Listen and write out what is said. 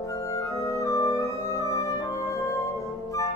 (no speech)